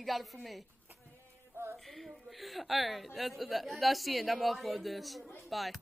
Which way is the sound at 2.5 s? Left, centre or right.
Centre.